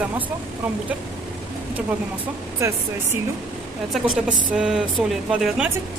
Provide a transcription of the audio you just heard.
Це масло, ромбутер, бутербродне масло. Це з сіллю. Це коштує без солі 2,19.